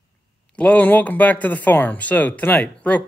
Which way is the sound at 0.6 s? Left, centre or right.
Left.